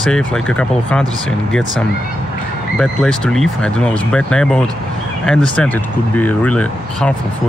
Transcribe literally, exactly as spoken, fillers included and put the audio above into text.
Save like a couple of hundreds and get some bad place to live. I don't know, it's bad neighborhood. I understand it could be really harmful for.